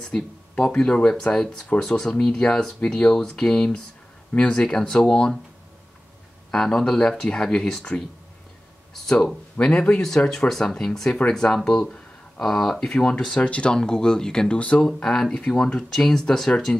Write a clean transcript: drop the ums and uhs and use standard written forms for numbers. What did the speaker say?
The popular websites for social medias, videos, games, music, and so on. And on the left you have your history. So whenever you search for something, say for example, if you want to search it on Google, you can do so. And if you want to change the search engine,